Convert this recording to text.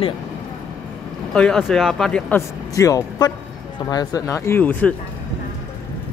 2月21号8点29分，什么还是拿154。